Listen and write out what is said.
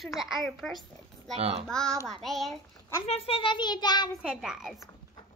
To the other person, like a mom, a man. That's what I said that your dad said that.